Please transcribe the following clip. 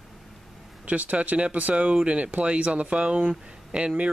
Just touch an episode and it plays on the phone and mirrors.